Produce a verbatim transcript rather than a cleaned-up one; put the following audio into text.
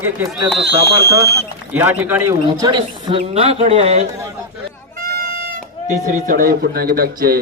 खेचण्याचं सामर्थ्य या ठिकाणी उचडी संघाकडे आहे. तिसरी चढाई पुन्हा एकदा जय.